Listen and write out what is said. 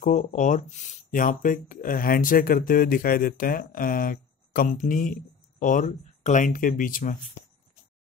को और यहाँ पे हैंडशेक करते हुए दिखाई देते हैं कंपनी और क्लाइंट के बीच में।